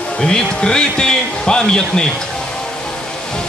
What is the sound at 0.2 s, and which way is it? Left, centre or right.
Speech, centre.